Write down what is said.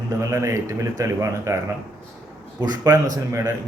ഉണ്ടെന്നുള്ളതിന് ഏറ്റവും വലിയ തെളിവാണ്. കാരണം പുഷ്പ എന്ന സിനിമയുടെ